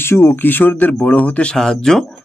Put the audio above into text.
ও কিশোরদের বড় হতে সাহায্য।